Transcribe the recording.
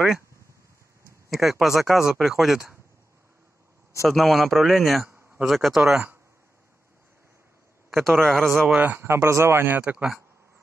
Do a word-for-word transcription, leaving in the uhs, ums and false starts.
И как по заказу приходит с одного направления, уже которое, которое грозовое образование такое.